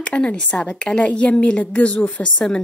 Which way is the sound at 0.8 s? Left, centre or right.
Left.